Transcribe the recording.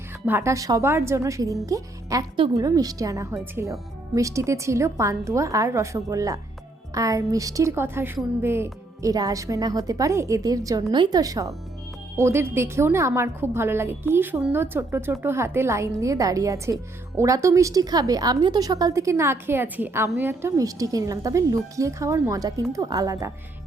ভাটা সবার জন্য সেদিনকে এতগুলো মিষ্টি আনা হয়েছিল। মিষ্টিতে ছিল পান্তুয়া আর রসগোল্লা। আর মিষ্টির কথা শুনবে এরা আসবে না হতে পারে, এদের জন্যই তো সব। ওদের দেখেও না আমার খুব ভালো লাগে, কি সুন্দর ছোট্ট ছোট্ট হাতে লাইন দিয়ে দাঁড়িয়ে আছে। ওরা তো মিষ্টি খাবে, আমিও তো সকাল থেকে না খেয়ে আছি, আমিও একটা মিষ্টি কিনে নিলাম। তবে লুকিয়ে খাওয়ার মজা কিন্তু আলাদা।